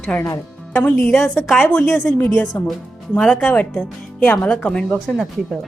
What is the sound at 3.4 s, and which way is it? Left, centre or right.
Speech, left.